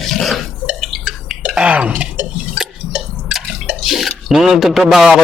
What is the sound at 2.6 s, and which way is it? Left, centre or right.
Drip, centre.